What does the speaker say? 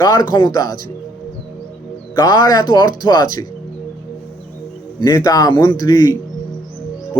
কার ক্ষমতা আছে? কার এত অর্থ আছে? নেতা, মন্ত্রী।